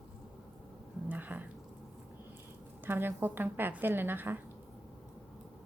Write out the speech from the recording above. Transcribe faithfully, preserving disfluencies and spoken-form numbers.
นะคะ ทำจนครบทั้งแปดเส้นเลยนะคะ